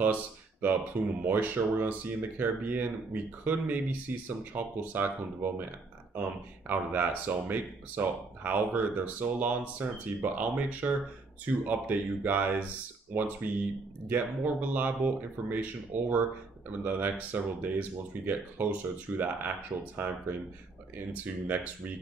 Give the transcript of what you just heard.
Plus the plume of moisture we're going to see in the Caribbean, we could maybe see some tropical cyclone development out of that. So however, there's still a lot of uncertainty, but I'll make sure to update you guys once we get more reliable information over the next several days, once we get closer to that actual time frame into next week.